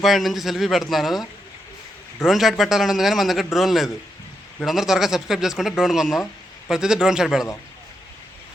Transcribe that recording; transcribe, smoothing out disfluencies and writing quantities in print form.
Point నుంచి selfie పెడుతున్నాను. Drone shot పెట్టాలని ఉంది కానీ మన దగ్గర డ్రోన్ లేదు. మీరు అందరూ త్వరగా సబ్స్క్రైబ్ చేసుకుంటే డ్రోన్ కొందాం. ప్రతిదీ డ్రోన్ షాట్ పెడదాం.